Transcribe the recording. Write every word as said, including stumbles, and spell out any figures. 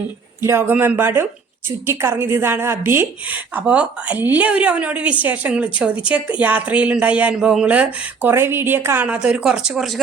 ലോകമെമ്പാടും ചുറ്റിക്കറങ്ങിയത് ഇതാണ് അബി. അപ്പോൾ എല്ലാവരും അവനോട് വിശേഷങ്ങൾ ചോദിച്ച്, യാത്രയിലുണ്ടായ അനുഭവങ്ങൾ, കുറേ വീഡിയോ കാണാത്തവർ കുറച്ച് കുറച്ച്.